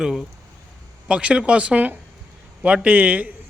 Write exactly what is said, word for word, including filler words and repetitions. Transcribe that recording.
పక్షుల కోసం వాటి.